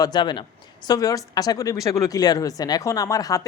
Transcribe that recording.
যাবে না। So viewers, আশা করি বিষয়গুলো ক্লিয়ার হয়েছেন। এখন আমার হাতে